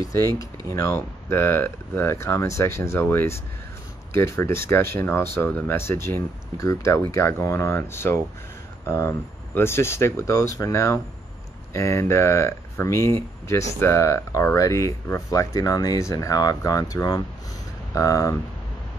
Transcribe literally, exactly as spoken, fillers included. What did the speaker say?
Think. You know, the the comment section is always good for discussion. Also, the messaging group that we got going on. So um, let's just stick with those for now. And uh, for me, just uh, already reflecting on these and how I've gone through 'em, um,